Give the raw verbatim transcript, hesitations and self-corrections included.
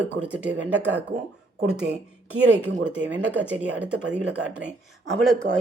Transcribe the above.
கொடுத்துட்டு வெண்டைக்காய்க்கும் கொடுத்தேன், கீரைக்கும் கொடுத்தேன். வெண்டைக்காய் செடியை அடுத்த பதிவில் காட்டுறேன். அவ்வளோ காய்.